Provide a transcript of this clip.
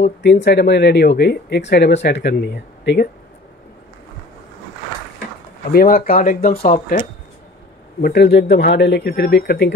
तीन साइड हमारी रेडी हो गई, एक साइड हमें सेट करनी है, ठीक है। अभी हमारा कार्ड एकदम सॉफ्ट है, मटेरियल जो एकदम हार्ड है, लेकिन फिर भी कटिंग।